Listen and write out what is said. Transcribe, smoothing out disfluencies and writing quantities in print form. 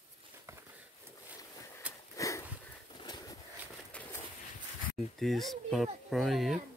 This papaya here.